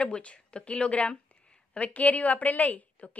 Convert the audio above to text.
તરબૂચ તો કિલોગ્રામ. હવે કેરીઓ આપણે લઈ તો.